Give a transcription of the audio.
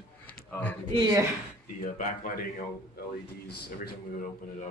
Because Yeah. The backlighting LEDs, every time we would open it up,